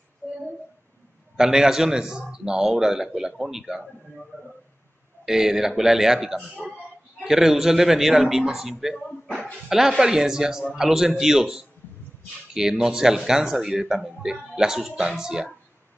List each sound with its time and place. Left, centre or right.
0.2 s a sound: left
1.3 s speech: centre
5.2 s speech: centre